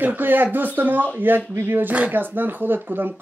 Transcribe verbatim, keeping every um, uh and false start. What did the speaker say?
که یک دوست ما، یک بی‌بی که اصلا خودت کدام.